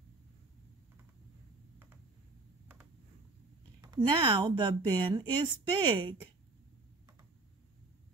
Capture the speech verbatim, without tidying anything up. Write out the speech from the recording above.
Now the bin is big.